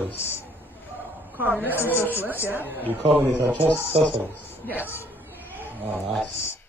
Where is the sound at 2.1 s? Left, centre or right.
Right.